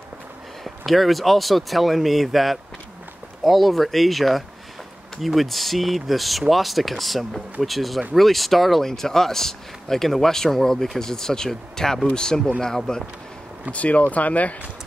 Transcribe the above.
Gary was also telling me that all over Asia, you would see the swastika symbol, which is like really startling to us, like in the Western world, because it's such a taboo symbol now, but you'd see it all the time there.